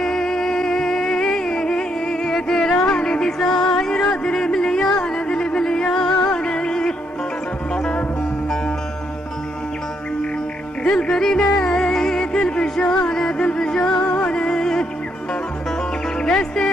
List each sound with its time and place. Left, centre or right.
0.0 s music: centre
10.8 s music: left
16.2 s music: centre